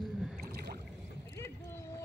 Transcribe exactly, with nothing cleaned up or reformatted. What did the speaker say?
Регуло.